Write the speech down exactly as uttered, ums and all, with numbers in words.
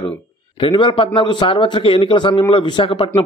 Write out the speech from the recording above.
రెండు వేల పద్నాలుగు సార్వత్రిక ఎన్నికల సమయంలో విశాఖపట్నం